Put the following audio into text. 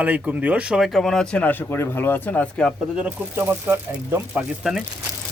আলাইকুম ভিউয়ার্স, সবাই কেমন আছেন? আশা করি ভালো আছেন। আজকে আপনাদের জন্য খুব চমৎকার একদম পাকিস্তানি।